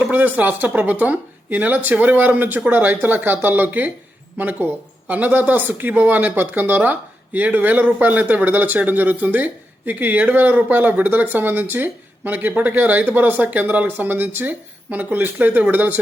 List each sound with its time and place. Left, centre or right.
0.0 s speech: right